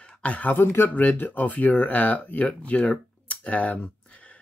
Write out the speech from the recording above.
I haven't got rid of your.